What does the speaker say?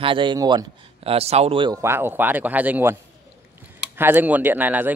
Hai dây nguồn sau đuôi ổ khóa thì có hai dây nguồn. Hai dây nguồn điện này là dây.